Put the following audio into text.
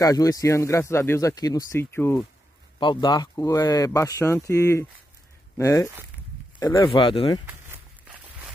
Caju esse ano, graças a Deus, aqui no sítio Pau d'Arco é bastante, né, elevada, né?